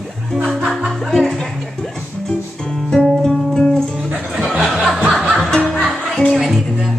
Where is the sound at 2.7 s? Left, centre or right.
Centre.